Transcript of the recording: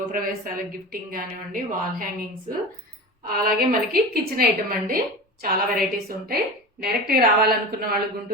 ప్రవేశాల gifting కానివ్వండి, wall hangings, అలాగే మనకి కిచెన్ ఐటమ్ అండి. చాలా వెరైటీస్ ఉంటాయి. డైరెక్ట్గా రావాలనుకున్న వాళ్ళు గుంటూరు.